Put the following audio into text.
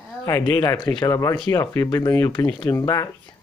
I did, I pinched yellow blankie off you, but then you pinched him back.